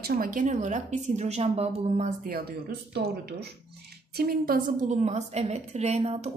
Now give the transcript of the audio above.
Ama genel olarak biz hidrojen bağı bulunmaz diye alıyoruz. Doğrudur. Timin bazı bulunmaz. Evet. RNA'da